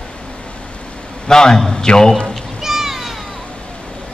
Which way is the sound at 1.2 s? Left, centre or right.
Left.